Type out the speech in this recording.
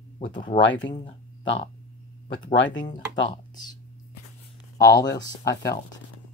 With writhing thoughts. All this I felt.